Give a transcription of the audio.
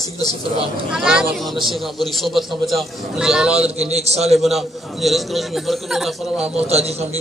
نصيب فرما، حرام کان، نشي کان، بري صحبت کان بچا، ان جي اولاد کي نيڪ صالح بنا، ان جي رزق روزي ۾ برڪت عطا فرما، محتاجي کان۔